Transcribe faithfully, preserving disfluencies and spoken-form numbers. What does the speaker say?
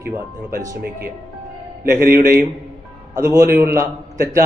നിങ്ങൾ പരിശ്രമിക്കുക. ലഹരിയുടെയും അതുപോലെയുള്ള തെറ്റായ.